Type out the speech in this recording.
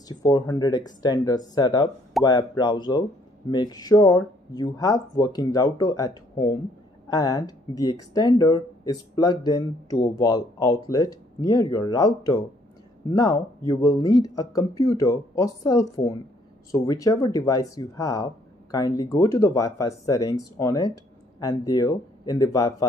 6400 extender setup via browser, make sure you have working router at home and the extender is plugged in to a wall outlet near your router. Now you will need a computer or cell phone. So whichever device you have, kindly go to the Wi-Fi settings on it, and there in the Wi-Fi